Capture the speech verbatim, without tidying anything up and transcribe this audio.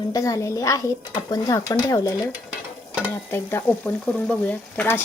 मिनटं झालेले आहेत, आपण झाकण ठेवलेलं आणि आता एकदा ओपन करून बघूया. तर अशा.